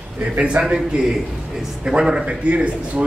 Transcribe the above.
Pensando en que, vuelvo a repetir, soy